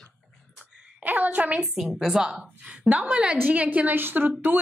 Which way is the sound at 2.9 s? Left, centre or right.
Right.